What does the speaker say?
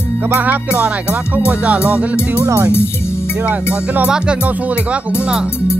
Các bác hát cái loa này các bác không bao giờ lo cái thiếu lời. Còn cái loa bát cân cao su thì các bác cũng là.